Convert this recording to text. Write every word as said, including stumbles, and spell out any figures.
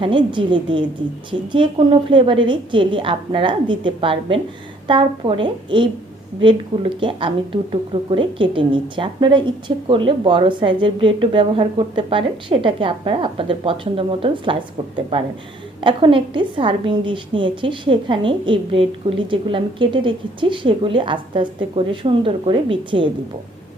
এখানে জেলি দিয়ে দিচ্ছি। যে কোনো ফ্লেভারেরই জেলি আপনারা দিতে পারবেন। তারপরে এই ব্রেডগুলোকে আমি দু টুকরো করে কেটে নিচ্ছি। আপনারা ইচ্ছে করলে বড় সাইজের ব্রেডও ব্যবহার করতে পারেন, সেটাকে আপনারা আপনাদের পছন্দ মতন স্লাইস করতে পারেন। এখন একটি সার্ভিং ডিশ নিয়েছি, সেখানে এই ব্রেডগুলি যেগুলো আমি কেটে রেখেছি সেগুলি আস্তে আস্তে করে সুন্দর করে বিছিয়ে দিব।